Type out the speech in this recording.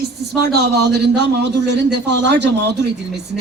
İstismar davalarında mağdurların defalarca mağdur edilmesine.